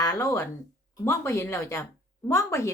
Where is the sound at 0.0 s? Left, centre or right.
Left.